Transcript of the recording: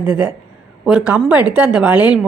இருந்தது. ஒரு கம்பை எடுத்து அந்த வளையல்.